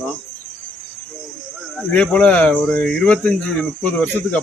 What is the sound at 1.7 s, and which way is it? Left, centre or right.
Speech, centre.